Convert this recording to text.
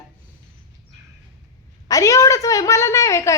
अरे एवढंच वय, मला नाही वय काय.